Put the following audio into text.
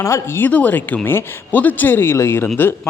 ஆனால் இதுவரைக்குமே புதுச்சேரியில் இருந்து